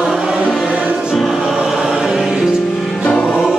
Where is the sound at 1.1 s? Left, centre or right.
Centre.